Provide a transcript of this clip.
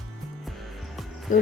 তো।